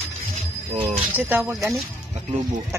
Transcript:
Oh, Kasi tawag ani? Taklubo.